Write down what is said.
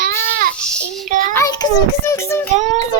Ay kızım kızım kızım. Kızım.